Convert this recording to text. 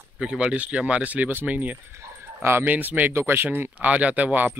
क्योंकि world history हमारे syllabus में ही नहीं है। मेंस में एक दो क्वेश्चन आ जाता है, वो आप।